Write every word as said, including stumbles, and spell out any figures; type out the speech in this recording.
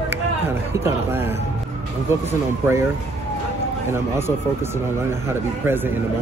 Kinda, he kinda fine. I'm focusing on prayer, and I'm also focusing on learning how to be present in the moment.